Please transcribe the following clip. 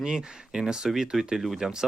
І не совітуйте людям. Це